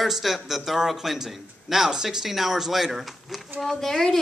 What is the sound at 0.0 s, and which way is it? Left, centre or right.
A man's voice, centre.